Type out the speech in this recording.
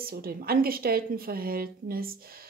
Oder im Angestelltenverhältnis.